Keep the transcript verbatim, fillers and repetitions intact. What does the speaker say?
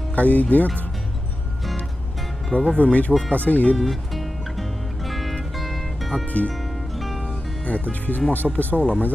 Cair aí dentro. Provavelmente vou ficar sem ele, né? Aqui. É, tá difícil mostrar o pessoal lá, mas